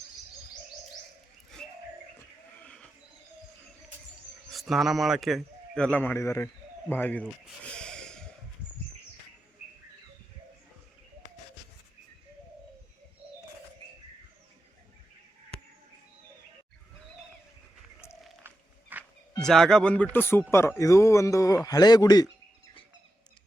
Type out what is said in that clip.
ಸ್ನಾನ ಮಾಡೋಕ್ಕೆ ಎಲ್ಲ ಮಾಡಿದ್ದಾರೆ ಬಾವಿದು. ಜಾಗ ಬಂದ್ಬಿಟ್ಟು ಸೂಪರ್. ಇದು ಒಂದು ಹಳೆ ಗುಡಿ.